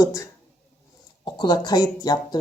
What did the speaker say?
Okula kayıt yaptır.